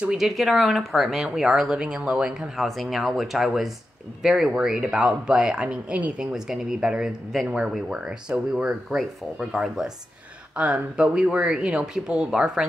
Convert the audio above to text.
So we did get our own apartment. We are living in low-income housing now, which I was very worried about, but I mean, anything was going to be better than where we were. So we were grateful regardless. But we were, you know, people, our friends